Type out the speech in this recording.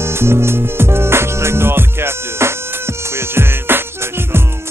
Strength to all the captives. Kuya James, stay strong.